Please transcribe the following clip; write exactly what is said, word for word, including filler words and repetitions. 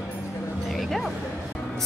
There you go.